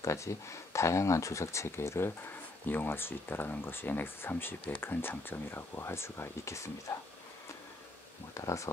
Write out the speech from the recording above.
까지 다양한 조작 체계를 이용할 수 있다는 것이 NX30의 큰 장점이라고 할 수가 있겠습니다. 따라서.